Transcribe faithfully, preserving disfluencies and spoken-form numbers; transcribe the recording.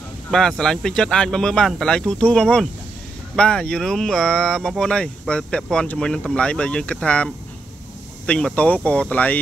បាទស្រឡាញ់ពេញចិត្តអាចមកមើលបានតម្លៃធូរធូរបងប្អូនបាទយល់បងប្អូនអើយបើពាក់ព័ន្ធជាមួយនឹងតម្លៃបើយើងគិតថាទិញម៉ូតូក៏តម្លៃ។